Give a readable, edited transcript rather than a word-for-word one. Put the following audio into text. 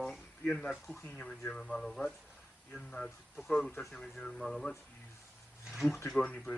Jednak kuchni nie będziemy malować, jednak pokoju też nie będziemy malować i z 2 tygodni.